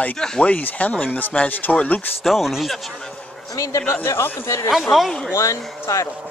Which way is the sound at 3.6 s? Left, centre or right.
Left.